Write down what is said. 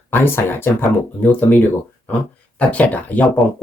ပိုင်းဆိုင်ရာအကြမ်းဖက်မှုအမျိုးသမီးတွေကိုနော်သတ်ဖြတ်တာအယောက်ပေါင်း